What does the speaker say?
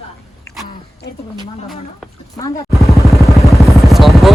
സംഭവം.